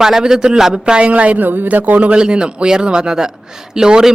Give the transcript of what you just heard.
പലവിധത്തിലുള്ള അഭിപ്രായങ്ങളായിരുന്നു വിവിധ കോണുകളിൽ നിന്നും ഉയർന്നു വന്നത്. ലോറി